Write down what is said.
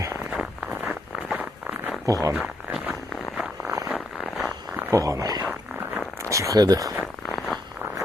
Погано. Погано. Шахеди.